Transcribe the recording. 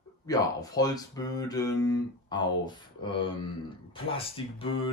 Ja, auf Holzböden, auf Plastikböden.